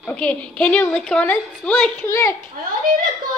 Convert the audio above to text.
Okay, can you lick on it? Lick, lick. I already lick.